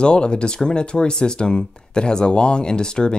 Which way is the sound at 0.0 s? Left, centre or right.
Left.